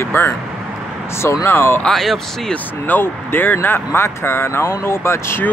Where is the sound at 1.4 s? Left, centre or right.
Left.